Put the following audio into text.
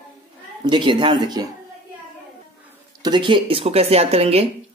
देखिए ध्यान देखिए, तो देखिए इसको कैसे याद करेंगे।